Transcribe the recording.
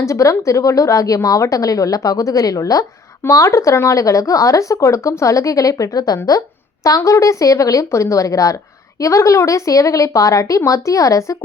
காஞ்சிபுரம், திருவள்ளூர் ஆகிய மாவட்டங்களில் உள்ள பகுதிகளில் உள்ள மாற்றுத்திறனாளிகளுக்கு அரசு கொடுக்கும் சலுகைகளை பெற்று தந்து தங்களுடைய சேவைகளையும் புரிந்து வருகிறார். இவர்களுடைய சேவைகளை பாராட்டி மத்திய அரசு.